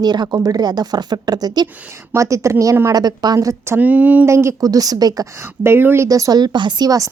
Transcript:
ನೀರು ಹಾಕೊಂಬಿಡ್ರಿ, ಅದು ಪರ್ಫೆಕ್ಟ್ ಇರ್ತೈತಿ. ಮತ್ತು ಇದ್ರನ್ನ ಏನು ಮಾಡಬೇಕಪ್ಪ ಅಂದ್ರೆ ಚಂದಂಗೆ ಕುದಿಸ್ಬೇಕು. ಬೆಳ್ಳುಳ್ಳಿದ ಸ್ವಲ್ಪ ಹಸಿ ವಾಸನೆ.